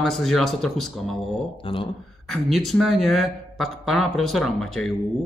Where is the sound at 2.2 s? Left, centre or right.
Centre.